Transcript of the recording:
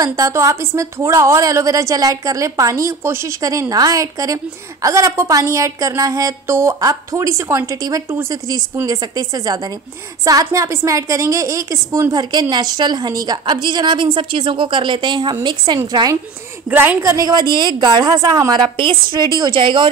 बनता तो आप इसमें थोड़ा और aloe vera gel add कर लें। पानी कोशिश करें ना ऐड करें। अगर आपको पानी ऐड करना है तो आप थोड़ी सी क्वांटिटी में 2 से 3 स्पून ले सकते हैं, इससे ज़्यादा नहीं। साथ में आप इसमें ऐड करेंगे 1 स्पून भर के नेचुरल हनी का। अब जी जनाब इन सब चीज़ों को कर लेते हैं हम mix and grind. Grind करने के बाद ये एक गाढ़ा सा हमारा पेस्ट रेडी हो जाएगा। और